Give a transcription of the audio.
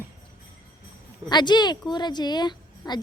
ಅಜ್ಜಿ, ಕೂರಜ್ಜಿ.